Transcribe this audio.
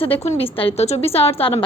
দেখুন বিস্তারিত। 24 আওয়ার্স আরামবাগ।